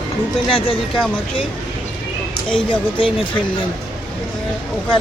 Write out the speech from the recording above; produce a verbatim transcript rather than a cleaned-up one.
ভূপেন হাজারিকা আমাকে এই জগতে এনে ফেললেন। ওখানে।